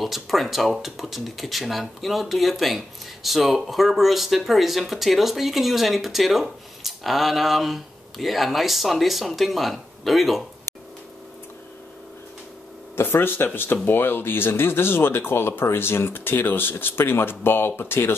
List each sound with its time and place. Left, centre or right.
0.0 s speech: centre
12.9 s speech: left